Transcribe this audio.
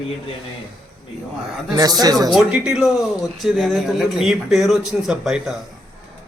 అదే. Next. ఓటీటీలో వచ్చేది ఏదైతే ఉందో మీ పేరు వచ్చింది సార్ బయట.